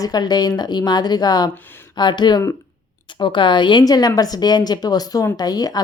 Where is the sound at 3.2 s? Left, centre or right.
Left.